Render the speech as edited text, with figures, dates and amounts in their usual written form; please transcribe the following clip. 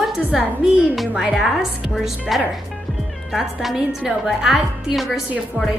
What does that mean, you might ask? We're just better. That's what that means. No, but at the University of Florida,